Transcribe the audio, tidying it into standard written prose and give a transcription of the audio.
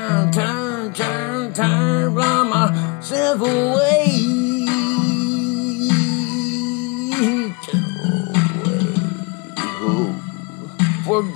Turn, turn, turn, blow myself away. Turn away. Oh. For